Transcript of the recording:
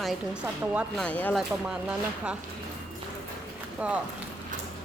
นถึงศตวรรษไหนอะไรประมาณนั้นนะคะ ก็